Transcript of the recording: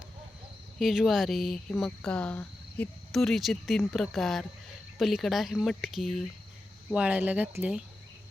ही ज्वारी, ही मका, ही तुरीचे तीन प्रकार. पलीकडं आहे मटकी वाळायला घातली.